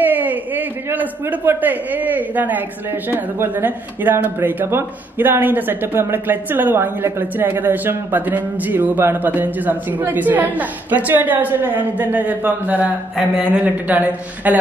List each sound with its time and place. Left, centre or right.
0.0 s speech: right